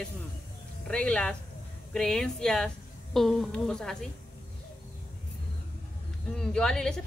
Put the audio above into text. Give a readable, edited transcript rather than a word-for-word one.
Reglas, creencias, cosas así. Yo a la iglesia.